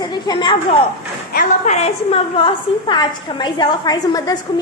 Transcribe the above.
Essa daqui é minha avó. Ela parece uma avó simpática, mas ela faz uma das comidas.